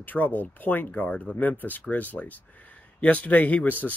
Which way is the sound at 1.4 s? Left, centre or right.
Left.